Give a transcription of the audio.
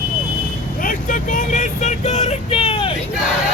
ರಾಷ್ಟ್ರ ಕಾಂಗ್ರೆಸ್ ಸರ್ಕಾರಕ್ಕೆ.